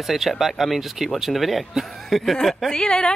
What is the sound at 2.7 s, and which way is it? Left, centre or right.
Speech, centre.